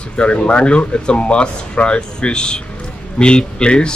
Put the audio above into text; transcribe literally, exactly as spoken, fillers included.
If you are in Mangalore, it's a must try fish meal place.